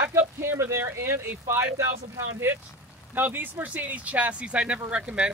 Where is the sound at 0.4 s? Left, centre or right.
Right.